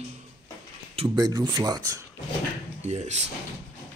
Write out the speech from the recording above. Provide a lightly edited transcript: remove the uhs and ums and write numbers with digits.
Two bedroom flat. Yes.